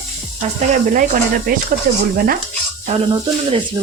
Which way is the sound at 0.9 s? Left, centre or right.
Right.